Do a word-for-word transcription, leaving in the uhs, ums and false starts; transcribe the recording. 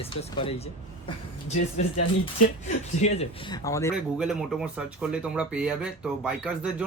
Dress fresh করে এই যে ড্রেস ফ্রেস যা নিচ্ছে, ঠিক আছে আমাদের। গুগলে মোটোমোড সার্চ করলে তোমরা পেয়ে যাবে। তো বাইকার্সদের জন্য।